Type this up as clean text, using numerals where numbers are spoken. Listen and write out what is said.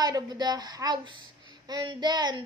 Of the house, and then.